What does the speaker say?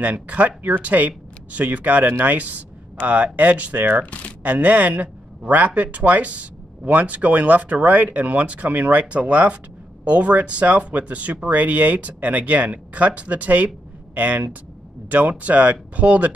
Then cut your tape so you've got a nice edge there, and then wrap it twice, once going left to right and once coming right to left, over itself with the Super 88, and again, cut the tape and don't pull the